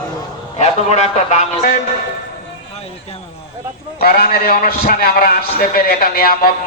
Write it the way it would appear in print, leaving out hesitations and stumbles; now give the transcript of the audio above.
এত বড় একটা দাম। কোরআনের এই অনুষ্ঠানে আমরা আসতে পেরে এটা নিয়ামত।